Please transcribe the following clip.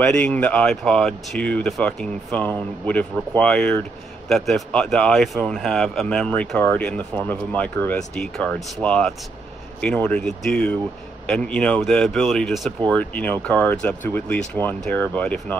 Wedding the iPod to the fucking phone would have required that the iPhone have a memory card in the form of a micro SD card slot in order to do, and, you know, the ability to support, you know, cards up to at least 1 terabyte, if not.